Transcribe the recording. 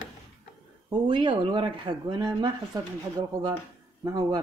هو وياه الورق حقه، أنا ما حصلت من حق الخضار معه ورق.